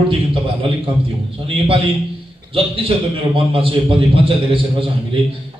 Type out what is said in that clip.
देखि तपाईँहरूलाई अलिक कम्ती हुन्छ। अनि योपालि जति सक्दो मेरो मनमा चाहिँ यो पञ्चायत इलेक्सनमा चाहिँ हामीले।